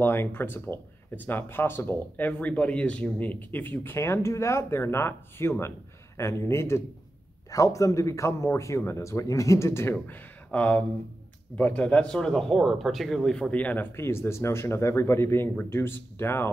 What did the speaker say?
Principle. It's not possible. Everybody is unique. If you can do that, they're not human. And you need to help them to become more human is what you need to do. But that's sort of the horror, particularly for the NFPs, this notion of everybody being reduced down.